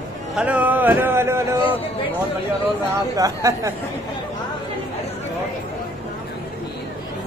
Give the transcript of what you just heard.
Hello hello hello hello, बहुत बढ़िया role रहा आपका।